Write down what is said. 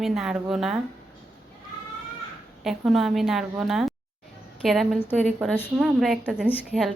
নাড়বো না, এখনও আমি নাড়বো না। ক্যারামেল তৈরি করার সময় আমরা একটা জিনিস খেয়াল